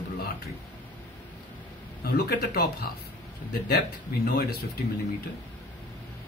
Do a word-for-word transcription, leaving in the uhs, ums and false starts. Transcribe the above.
Artery. Now look at the top half. The depth, we know it is fifty millimeter.